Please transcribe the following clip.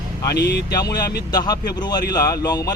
आणि त्यामुळे आम्ही 10 फेब्रुवारीला लॉंग मार्च.